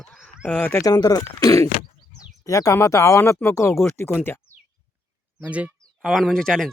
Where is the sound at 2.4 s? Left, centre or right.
Left.